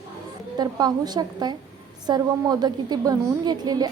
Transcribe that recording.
तर पाहू शकताय, सर्व मोदक इथे बनवून घेतलेले.